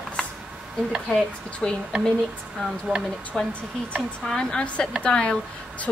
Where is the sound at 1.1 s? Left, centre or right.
Centre.